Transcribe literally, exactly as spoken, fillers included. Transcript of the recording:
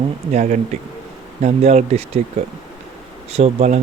Yaganti, Nandyal district. So బలంగా.